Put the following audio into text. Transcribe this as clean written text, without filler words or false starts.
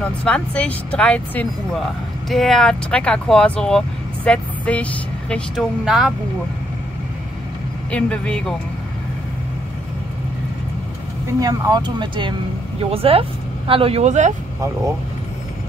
21, 13 Uhr. Der Trecker-Corso setzt sich Richtung Nabu in Bewegung. Ich bin hier im Auto mit dem Josef. Hallo Josef. Hallo.